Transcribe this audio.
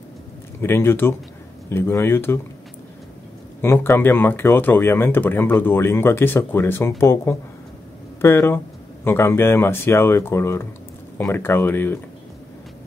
Miren YouTube, el icono de YouTube. Unos cambian más que otros, obviamente. Por ejemplo, Duolingo aquí se oscurece un poco, pero no cambia demasiado de color. O Mercado Libre.